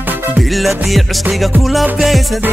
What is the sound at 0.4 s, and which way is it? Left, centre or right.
Music, centre.